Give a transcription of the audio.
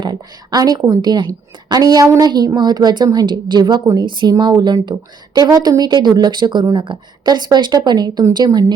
आणि कोणती नाही. आणि याहूनही महत्त्वाचं म्हणजे जेव्हा कोणी सीमा ओलांडतो तेव्हा तुम्ही ते दुर्लक्ष करू नका, तर स्पष्टपणे तुमचे म्हणणे.